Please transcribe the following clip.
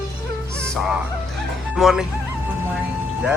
સારું. Morning. Good morning. જય.